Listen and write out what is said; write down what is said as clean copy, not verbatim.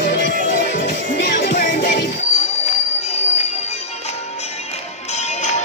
Now burn, baby.